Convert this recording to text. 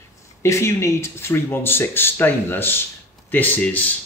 If you need 316 stainless, this is